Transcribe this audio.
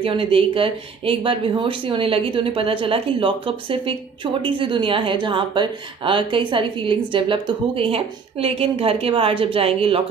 उन्हें देखकर एक बार बेहोश सी होने लगी तो उन्हें पता चला कि लॉकअप सिर्फ एक छोटी सी दुनिया है जहाँ पर कई सारी फीलिंग्स डेवलप तो हो गई हैं, लेकिन घर के बाहर जब जाएंगे, लॉकअप।